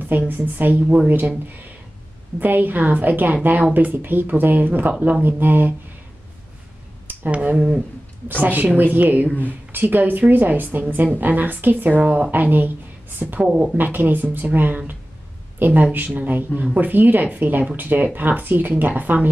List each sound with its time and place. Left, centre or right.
0.3 s speech: right
2.4 s speech: right
7.2 s speech: right
7.5 s speech: centre
8.4 s speech: right
9.3 s speech: left
9.7 s speech: right
12.0 s speech: right
12.3 s speech: right
13.4 s speech: centre
13.7 s speech: right